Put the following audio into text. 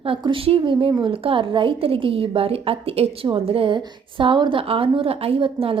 ಕೃಷಿ ವಿಮೆ ಮೂಲಕ ರೈತರಿಗೆ ಈ ಬಾರಿ ಅತಿ ಹೆಚ್ಚು ಅಂದರೆ 1654.